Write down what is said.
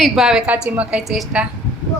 ભાવે કાચી મકાઈ ચેષ્ટા?